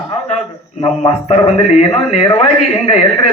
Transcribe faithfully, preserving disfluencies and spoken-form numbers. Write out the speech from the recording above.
ಹೌದೌದು. ನಮ್ಮ ಮಾಸ್ತರ್ ಬಂದಿಲ್ಲ, ಏನೋ ನೇರವಾಗಿ ಹಿಂಗ ಎಲ್ರಿ.